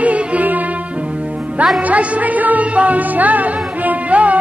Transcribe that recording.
بر چشم تو باشد.